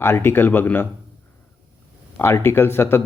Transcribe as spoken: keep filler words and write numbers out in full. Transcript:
Article बघणं, article सतत.